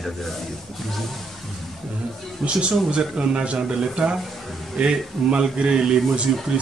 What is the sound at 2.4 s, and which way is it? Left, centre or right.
Speech, right.